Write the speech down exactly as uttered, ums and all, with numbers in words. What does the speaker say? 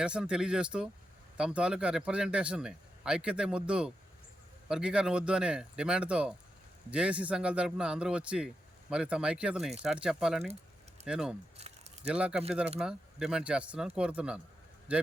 నిరసన తెలియజేస్తూ తమ తాలూకా రిప్రజెంటేషన్ని ఐక్యత ముద్దు, వర్గీకరణ వద్దు అనే డిమాండ్తో జేఏసీ సంఘాల తరపున అందరూ వచ్చి మరి తమ ఐక్యతని చాటి చెప్పాలని నేను జిల్లా కమిటీ తరపున డిమాండ్ చేస్తున్నాను, కోరుతున్నాను. జై.